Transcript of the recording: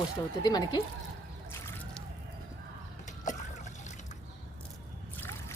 అవుతుంది మనకి.